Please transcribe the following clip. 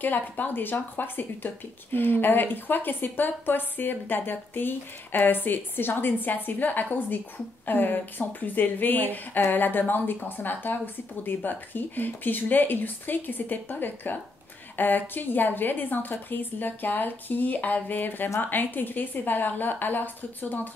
Que la plupart des gens croient que c'est utopique. Ils croient que c'est pas possible d'adopter ces genres d'initiatives-là à cause des coûts qui sont plus élevés, la demande des consommateurs aussi pour des bas prix. Puis je voulais illustrer que c'était pas le cas. Qu'il y avait des entreprises locales qui avaient vraiment intégré ces valeurs-là à leur structure d'entreprise.